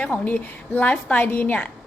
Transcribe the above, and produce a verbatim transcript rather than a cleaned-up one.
ของดีไลฟ์สไตล์ดีเนี่ย